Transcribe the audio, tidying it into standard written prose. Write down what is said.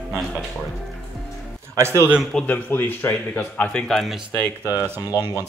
Nice patch for it. I still didn't put them fully straight because I think I mistaked some long ones.